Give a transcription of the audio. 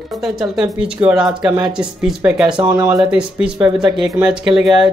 चलते हैं पिच की ओर। आज का मैच इस पिच पे कैसा होने वाला है? तो इस पिच पे अभी तक एक मैच खेले गया है।